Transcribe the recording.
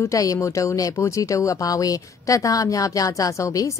တပ်ရင်းမှူးတအုပ်နဲ့ ဗိုလ်ကြီးတအုပ်အပါအဝင် တပ်သားအများအပြားကျဆုံးပြီး